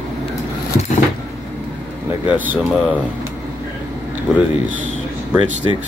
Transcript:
And I got some, what are these? Breadsticks.